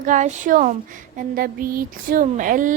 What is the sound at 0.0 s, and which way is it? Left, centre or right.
A woman's voice, right.